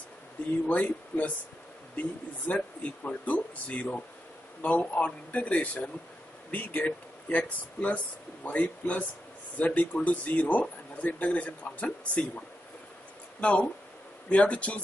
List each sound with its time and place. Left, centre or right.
0.7 s speech: left